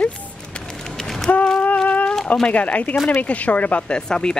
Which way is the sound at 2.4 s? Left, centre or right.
Left.